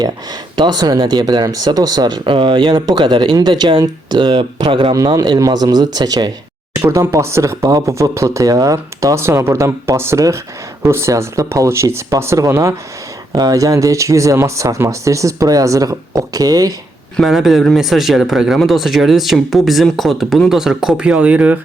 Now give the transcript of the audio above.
Daha sonra nə deyə bilərəm sizə dostlar? Yəni bu qədər. İndi də gəlin proqramdan elmazımızı çəkək. Buradan basırıq bax bu выплатaya. Daha sonra buradan basırıq, Rusya yazıbdır, получить. Basırıq ona. Yəni deyir ki, 100 elmas çıxartmaq istəyirsiniz. Bura yazırıq OK. Mənə belə bir mesaj gəldi proqrama. Dostlar, gördüyünüz kimi bu bizim koddur. Bunu dostlar kopyalayırıq.